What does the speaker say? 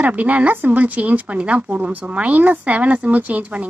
அப்படின்னா என்ன? Simple change பண்ணி தான் போடுவோம். So -7 simple change பண்ணி.